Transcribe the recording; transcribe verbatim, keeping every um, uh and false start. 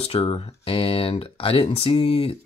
And I didn't see